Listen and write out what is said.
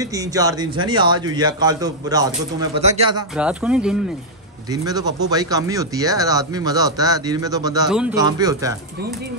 3-4 दिन से नहीं, आज हुई है। कल तो रात को तुम्हें पता क्या था? रात को नहीं, दिन में। दिन में तो पप्पू भाई कम ही होती है, रात में मजा होता है। दिन में तो बंदा काम पे होता है। धुंध थी।